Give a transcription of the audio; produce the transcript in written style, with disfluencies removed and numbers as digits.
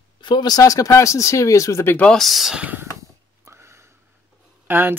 For the size comparisons, here he is with the big boss. And